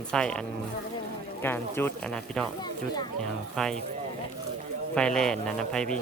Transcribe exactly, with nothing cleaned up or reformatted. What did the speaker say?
ใส่อัน การจุดอันนะพี่น้องจุดอย่างไฟ ไฟแล่นนะนะไฟวิ่ง.